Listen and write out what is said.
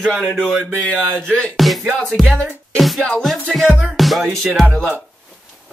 Trying to do it B.I.G. If y'all together, if y'all live together, bro, you shit out of luck.